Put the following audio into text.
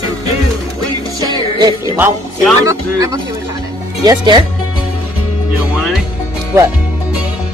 If you want to. I'm okay without it. Yes, dear? You don't want any? What?